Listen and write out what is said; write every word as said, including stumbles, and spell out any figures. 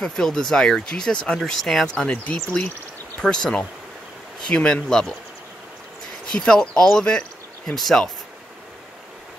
Fulfilled desire, Jesus understands on a deeply personal, human level. He felt all of it himself.